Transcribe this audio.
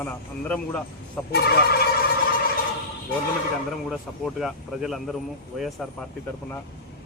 మన అందరం కూడా సపోర్ట్గా, గవర్నమెంట్కి అందరం కూడా సపోర్ట్గా ప్రజలందరము వైఎస్ఆర్ పార్టీ తరఫున.